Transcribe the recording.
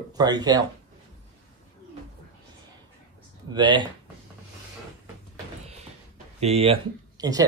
Breakout there. The insect.